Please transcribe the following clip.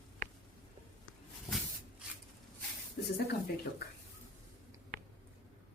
This is the complete look.